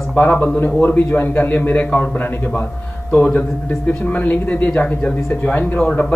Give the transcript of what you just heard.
12 बंदों ने और भी ज्वाइन कर लिया मेरे अकाउंट बनाने के बाद। तो जल्दी डिस्क्रिप्शन में मैंने लिंक दे दिया, जाके जल्दी से ज्वाइन करो और डबल।